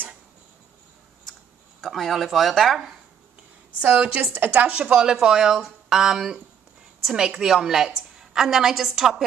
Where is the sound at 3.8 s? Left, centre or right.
Right.